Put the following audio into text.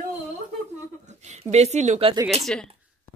বেশি লুকাতে গেছে।